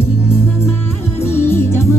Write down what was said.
เพิ่งบารมีจะเม